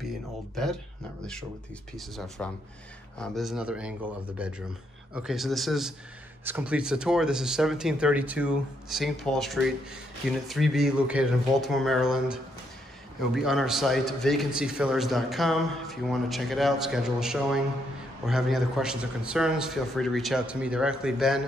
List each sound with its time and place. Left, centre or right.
2.0 s a man's voice: centre